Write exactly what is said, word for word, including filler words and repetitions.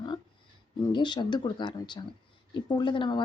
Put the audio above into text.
இங்கே ஷத்து கொடுக்க ஆரம்பித்தாங்க. இப்போ உள்ளதை நம்ம.